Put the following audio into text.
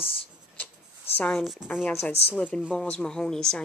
Signed on the outside, Slip and Balls Mahoney signed.